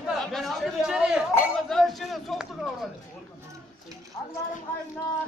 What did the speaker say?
Ben aldım içeriye. Allah içeri soktuk avradı. Hadi bakalım kayınlar.